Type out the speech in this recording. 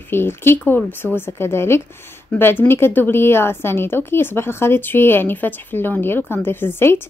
في الكيك والبسبوسه كذلك. من بعد ملي كتذوب ليا سنيده وكيصبح الخليط شوية يعني فاتح في اللون ديالو، كنضيف الزيت.